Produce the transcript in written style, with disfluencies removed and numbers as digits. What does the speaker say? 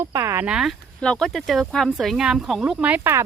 ป่านะ เราก็จะเจอความสวยงามของลูกไม้ป่า